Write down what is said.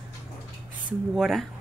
Some water.